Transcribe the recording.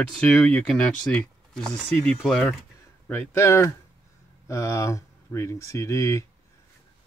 Too, you can actually, there's a CD player right there, reading CD.